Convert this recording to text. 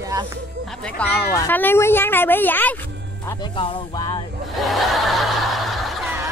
Hết để con luôn rồi. Thanh niên nguyên nhân này bị vậy? Hết để con luôn ba ơi.